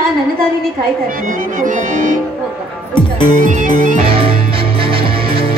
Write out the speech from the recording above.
ನನ್ನ ದಾರಿನೇ ಕಾಯ್ತಾ ಇರ್ತಾನೆ. ಹೋಗ.